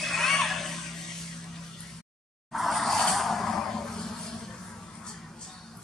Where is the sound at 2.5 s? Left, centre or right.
Centre.